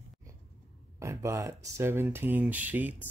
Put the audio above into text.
I bought 17 sheets.